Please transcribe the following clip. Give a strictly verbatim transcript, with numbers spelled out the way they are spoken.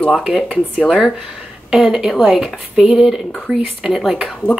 Lock-It Concealer, and it like faded and creased and it like looked